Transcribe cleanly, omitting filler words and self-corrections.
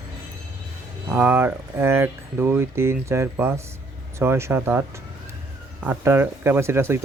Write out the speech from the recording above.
আর 1 2 3 4 5 6 7 8, 8টার capacitor আছে ওই।